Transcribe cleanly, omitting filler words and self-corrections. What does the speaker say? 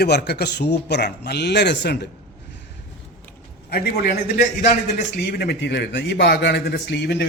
വർക്കൊക്കെ സൂപ്പറാണ്, നല്ല രസമുണ്ട്, അടിപൊളിയാണ്. ഇതാണ് ഇതിന്റെ സ്ലീവിന്റെ മെറ്റീരിയൽ വരുന്നത്. ഈ ഭാഗമാണ് ഇതിന്റെ സ്ലീവിന്റെ.